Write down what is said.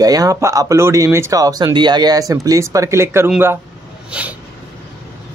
यहाँ पर upload image का ऑप्शन दिया गया है, सिंपली इस पर क्लिक करूंगा।